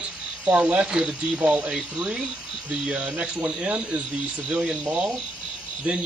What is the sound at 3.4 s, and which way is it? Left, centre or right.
Speech, right.